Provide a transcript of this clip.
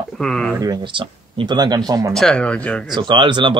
அடி வாங்கிருச்சான். இப்பதான் கன்ஃபார்ம் பண்ணான். சரி, okay okay. So calls எல்லாம்.